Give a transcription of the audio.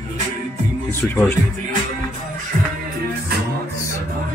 Не суть важно.